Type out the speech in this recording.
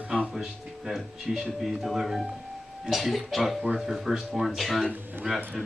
Accomplished that she should be delivered. And she brought forth her firstborn son, and wrapped him.